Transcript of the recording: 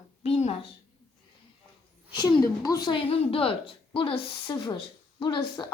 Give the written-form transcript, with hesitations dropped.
Binler. Şimdi bu sayının 4. Burası 0. Burası.